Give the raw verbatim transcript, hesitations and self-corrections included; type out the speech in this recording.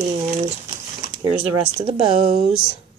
And here's the rest of the bows.